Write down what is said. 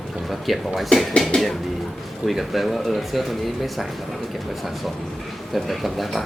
ผมก็เก็บเอาไว้ใส่ถุงไว้อย่างดี คุยกับเตยว่าเออเสื้อตัวนี้ไม่ใส่แล้วก็จะเก็บไว้สะสมแต่จำได้ปะ